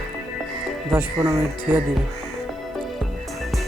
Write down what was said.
10-15 minute ধুয়ে দিবেন।